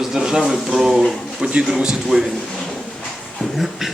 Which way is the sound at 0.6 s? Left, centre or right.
Centre.